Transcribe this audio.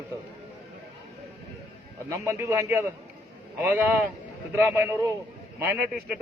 ಅದು ನಮ್ಮ ಮಂದಿದು ಹಂಗೆ ಅದ. ಅವಾಗ ಸಿದ್ದರಾಮಯ್ಯನವರು ಮೈನಾರಿಟಿ ಸ್ಟೇಟಸ್.